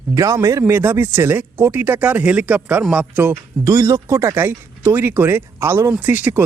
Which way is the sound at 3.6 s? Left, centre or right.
Right.